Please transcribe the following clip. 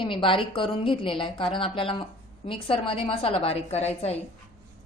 मी बारीक करून घेतलेला आहे, कारण आपल्याला मिक्सरमध्ये मसाला बारीक करायचा आहे.